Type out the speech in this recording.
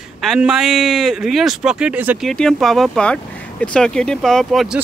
And my rear sprocket is a KTM Power Part. It's a KTM Power Part. Just